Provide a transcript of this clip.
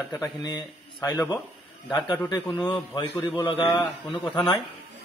দাঁত কটাখিনি চাই ল'ব। দাঁত কাটোতে কোনো ভয় কৰিব লগা কোনো কথা নাই।